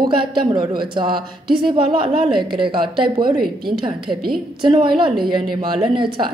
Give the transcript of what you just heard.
ကိုးကန့်တပ်မတော်တို့အကြား ဒီဇင်ဘာလလလယ်ကတည်းက တိုက်ပွဲတွေပြင်းထန်ခဲ့ပြီး ဇန်နဝါရီလ4ရက်နေ့မှာ လက်နက်ချ